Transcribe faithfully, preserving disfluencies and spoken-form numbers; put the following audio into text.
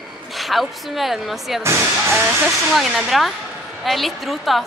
Jeg oppsummerer det med å si at jeg synes eh, førsteomgangen er bra. Eh, litt rotete.